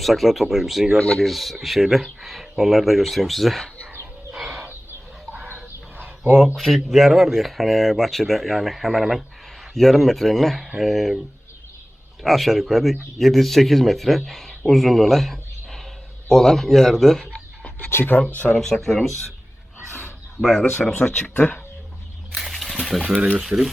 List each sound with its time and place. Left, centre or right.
0.0 s speech: centre
6.6 s speech: centre
12.2 s a man's voice: centre
17.8 s speech: left
18.5 s speech: centre
20.4 s speech: centre
20.9 s speech: left
22.5 s a sound: centre
23.4 s speech: centre